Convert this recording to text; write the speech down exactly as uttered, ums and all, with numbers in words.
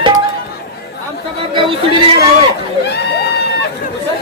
आमचा बाप काय उसुडीने येणार होय?